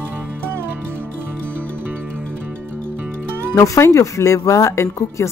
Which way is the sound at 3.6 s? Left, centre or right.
Left.